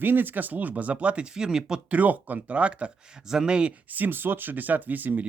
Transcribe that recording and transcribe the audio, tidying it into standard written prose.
Вінницька служба заплатить фірмі по трьох контрактах за неї 768 мільйонів.